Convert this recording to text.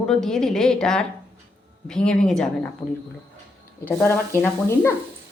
গুঁড়ো দিয়ে দিলে এটা আর ভেঙে ভেঙে যাবে না পনিরগুলো। এটা তো আর আমার কেনা পনির না।